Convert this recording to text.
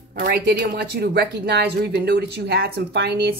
All right, they didn't want you to recognize or even know that you had some finances.